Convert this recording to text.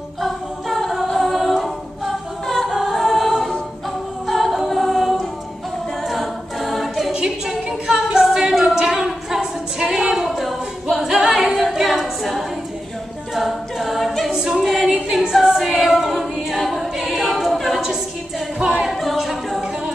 Keep drinking coffee, staring down across the table while I look outside. So many things to say if only I were able, but I just keep quiet and count the